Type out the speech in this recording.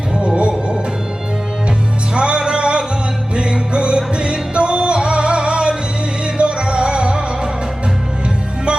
사랑은 핑크빛도 아니더라.